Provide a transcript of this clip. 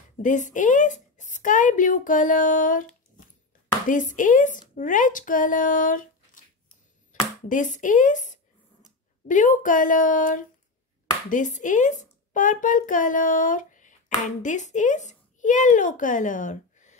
This is sky blue color. This is red color. This is blue color. This is purple color. And this is yellow color.